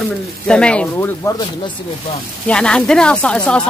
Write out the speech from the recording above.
تمام. اوريهولك برضه عشان الناس تبقى فاهمه. يعني عندنا.